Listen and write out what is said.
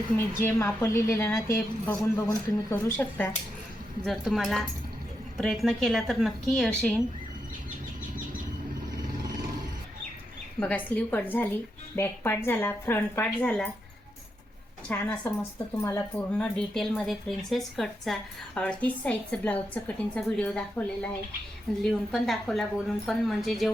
मी जे मापं लिहिलेलं ना ते बघून बघून तुम्ही करू शकता. जर तुम्हाला प्रयत्न केला तर नक्की यश येईल. बघा, स्लीव कट झाली, बॅक पार्ट झाला, फ्रंट पार्ट झाला. छान असं मस्त तुम्हाला पूर्ण डिटेलमध्ये प्रिन्सेस कटचा 38 साईजचं ब्लाऊजचं कटिंगचा व्हिडिओ दाखवलेला आहे. लिहून पण दाखवला, बोलून पण, म्हणजे जे.